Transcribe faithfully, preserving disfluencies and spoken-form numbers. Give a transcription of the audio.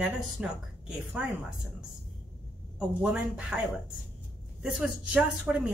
Netta Snook gave flying lessons. A woman pilot. This was just what Amelia.